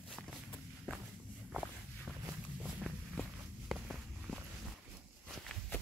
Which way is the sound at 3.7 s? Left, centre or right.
Centre.